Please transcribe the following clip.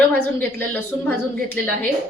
भाजून घेतलं, लसूण भाजून घेतलेलं आहे.